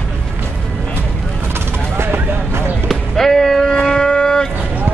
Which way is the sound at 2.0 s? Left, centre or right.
Right.